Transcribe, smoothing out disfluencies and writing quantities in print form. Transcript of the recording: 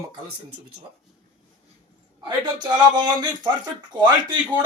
Colours అని చూపించవా? Item చాలా బాగుంది, పర్ఫెక్ట్ క్వాలిటీ కూడా.